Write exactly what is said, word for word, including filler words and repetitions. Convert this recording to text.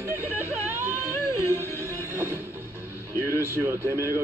許しはてめえが。